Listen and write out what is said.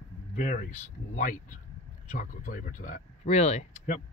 Very light chocolate flavor to that. Really? Yep.